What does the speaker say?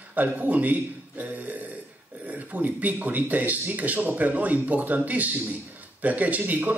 Alcuni piccoli testi che sono per noi importantissimi, perché ci dicono